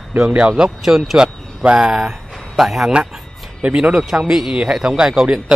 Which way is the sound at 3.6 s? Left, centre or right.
Right.